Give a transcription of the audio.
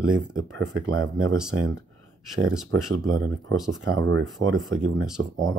Lived a perfect life, never sinned, shed his precious blood on the cross of Calvary for the forgiveness of all.